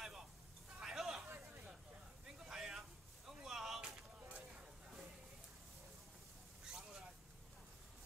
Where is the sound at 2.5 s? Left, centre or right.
Centre.